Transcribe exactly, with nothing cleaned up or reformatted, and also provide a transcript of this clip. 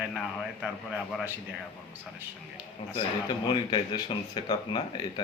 না হয়, তারপরে আবার আসি দেখা করবো স্যারের সঙ্গে। আচ্ছা, এটা monetization set up না, এটা।